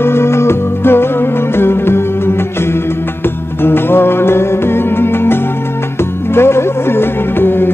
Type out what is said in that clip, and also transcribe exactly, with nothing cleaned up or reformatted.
Döndürdüm ki bu alemin neresinde?